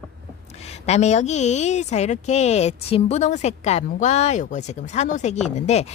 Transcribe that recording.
그다음에 여기 자 이렇게 진분홍 색감과 요거 지금 산호색이 있는데,